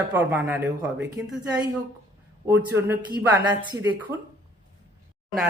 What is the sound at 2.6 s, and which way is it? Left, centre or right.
Speech, centre.